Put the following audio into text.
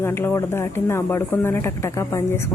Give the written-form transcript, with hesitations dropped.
గంటలు కూడా దాటింది. ఆ పడుకుందని టకటకా పని చేసుకుంటాను.